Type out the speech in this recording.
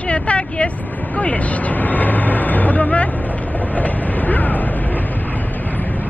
Tak jest go jeść. Podobne?